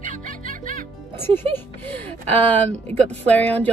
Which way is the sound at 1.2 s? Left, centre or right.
Centre.